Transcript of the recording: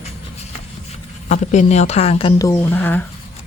เอาไปเป็นแนวทางกันดูนะคะ